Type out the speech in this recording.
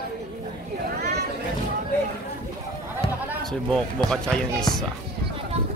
Si Bokbok at saka yung isa.